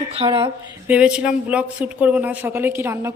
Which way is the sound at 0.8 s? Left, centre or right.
Centre.